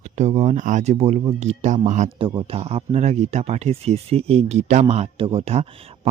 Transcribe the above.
ভক্তগণ, আজ বলবো গীতা মাহাত্ম্য কথা। আপনারা গীতা পাঠের শেষে এই গীতা মাহাত্ম্য কথা।